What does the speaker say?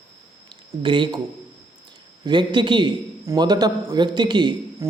Greek. వ్యక్తికి మొదట.